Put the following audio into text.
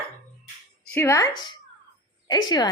Shivansh, A Shivansh.